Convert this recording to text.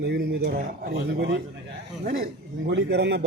नवीन उमेदवार आहात आणि हिंगोली, नाही नाही, हिंगोलीकरांना.